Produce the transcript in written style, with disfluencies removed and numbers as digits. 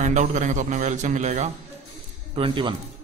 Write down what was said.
Find out करेंगे तो अपने को एलसीएम मिलेगा 21।